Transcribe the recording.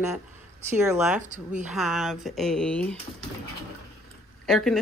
To your left, we have a air conditioner.